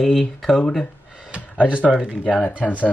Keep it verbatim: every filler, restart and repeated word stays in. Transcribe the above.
code. I just throw everything down at ten cents.